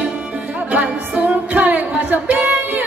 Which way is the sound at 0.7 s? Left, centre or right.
Right.